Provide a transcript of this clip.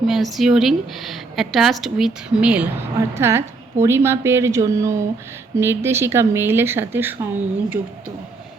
Measuring attached with mail, অর্থাৎ পরিমাপের জন্য নির্দেশিকা মেইলের সাথে সংযুক্ত।